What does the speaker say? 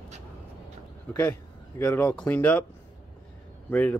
Okay, I got it all cleaned up, ready to